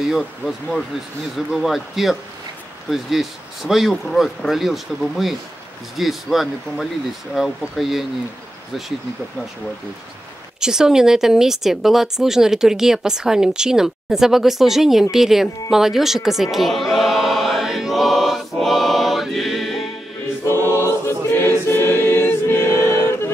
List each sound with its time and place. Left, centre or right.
1.5 s speech: centre
10.6 s speech: centre
16.5 s choir: centre
20.4 s choir: left